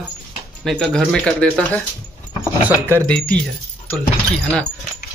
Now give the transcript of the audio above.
नहीं तो घर में कर देता है, सॉरी कर देती है, तो लड़की है ना।